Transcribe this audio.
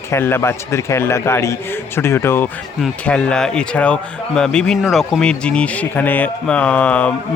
খেলনা, বাচ্চাদের খেলনা, গাড়ি, ছোটো ছোটো খেলনা, এছাড়াও বিভিন্ন রকমের জিনিস এখানে।